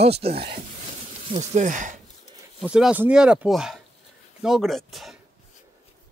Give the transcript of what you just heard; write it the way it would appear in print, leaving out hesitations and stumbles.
Hösten här. Måste ransonera på knaglet.